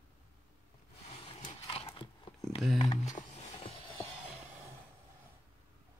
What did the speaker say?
And then